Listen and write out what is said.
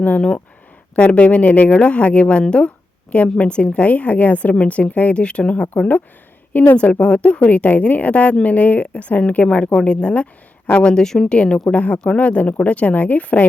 ನಾನು ಕರಿಬೇವಿನ ಎಲೆಗಳು, ಹಾಗೆ ಒಂದು ಕೆಂಪು ಮೆಣಸಿನ್ಕಾಯಿ, ಹಾಗೆ ಹಸಿರು ಮೆಣಸಿನ್ಕಾಯಿ ಇದಿಷ್ಟನ್ನು ಹಾಕ್ಕೊಂಡು ಇನ್ನೊಂದು ಸ್ವಲ್ಪ ಹೊತ್ತು ಹುರಿತಾ ಇದ್ದೀನಿ. ಅದಾದಮೇಲೆ ಸಣ್ಣಗೆ ಮಾಡ್ಕೊಂಡಿದ್ನಲ್ಲ ಆ ಒಂದು ಶುಂಠಿಯನ್ನು ಕೂಡ ಹಾಕ್ಕೊಂಡು ಅದನ್ನು ಕೂಡ ಚೆನ್ನಾಗಿ ಫ್ರೈ.